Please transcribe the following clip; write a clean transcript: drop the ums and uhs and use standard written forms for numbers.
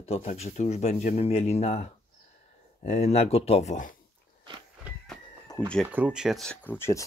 To także tu już będziemy mieli na gotowo. Pójdzie króciec. Króciec